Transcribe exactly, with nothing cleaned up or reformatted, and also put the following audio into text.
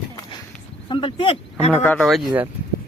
સંભળ પેટ. હમણાં કાંટો વાગી જાય.